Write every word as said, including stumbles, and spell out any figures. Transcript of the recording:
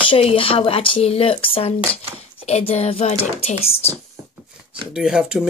Show you how it actually looks and the verdict taste. So do you have to?